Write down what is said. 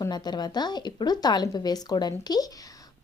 తర్వాత ఇప్పుడు తాలింపు వేసుకోవడానికి.